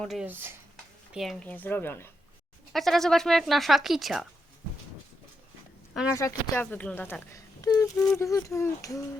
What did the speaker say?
Jest pięknie zrobiony. A teraz zobaczmy, jak nasza kicia. A nasza kicia wygląda tak.